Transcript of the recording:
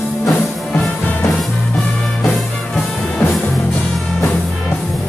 (no speech)